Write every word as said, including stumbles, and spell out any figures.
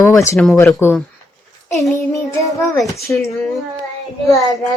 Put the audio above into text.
వచనము వరకు. ఎనిమిదవ వచనం.